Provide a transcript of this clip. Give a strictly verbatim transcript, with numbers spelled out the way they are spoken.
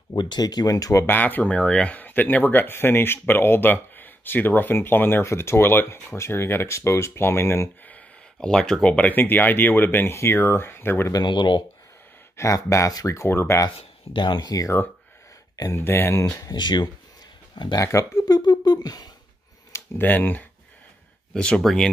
would take you into a bathroom area that never got finished, but all the, see the rough-in plumbing there for the toilet. Of course, here you got exposed plumbing and electrical, but I think the idea would have been here, there would have been a little half bath, three-quarter bath down here. And then as you back up, boop, boop, boop, boop, then this will bring you